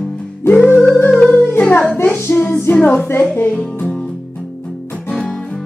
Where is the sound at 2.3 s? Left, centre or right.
Left.